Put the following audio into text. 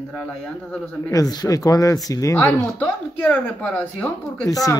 La llanta solo se mira. ¿Cuál es el cilindro? Ah, el motor quiere reparación porque está.